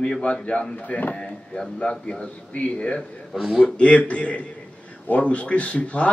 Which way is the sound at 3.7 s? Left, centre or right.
Left.